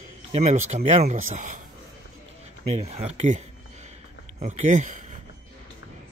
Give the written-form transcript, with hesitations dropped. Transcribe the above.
Ya me los cambiaron, raza. Miren, aquí. Ok.